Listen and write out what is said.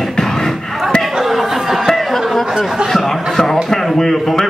Saw all kind of webs on that.